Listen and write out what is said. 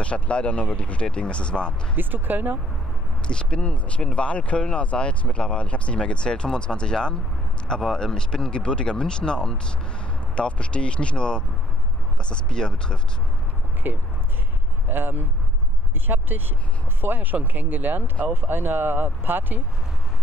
Stadt leider nur wirklich bestätigen, es ist wahr. Bist du Kölner? Ich bin Wahlkölner seit mittlerweile, ich habe es nicht mehr gezählt, 25 Jahren. Aber ich bin gebürtiger Münchner und darauf bestehe ich nicht nur, was das Bier betrifft. Okay. Ich habe dich vorher schon kennengelernt auf einer Party.